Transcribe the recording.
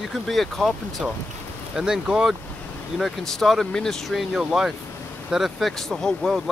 You can be a carpenter, and then God, can start a ministry in your life that affects the whole world.